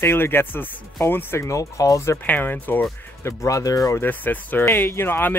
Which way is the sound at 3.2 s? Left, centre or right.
Left.